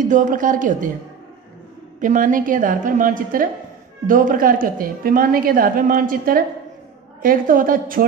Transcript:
दो प्रकार के होते हैं। पैमाने के आधार पर मानचित्र दो प्रकार के होते हैं। पैमाने के आधार पर मानचित्र एक तो होता है।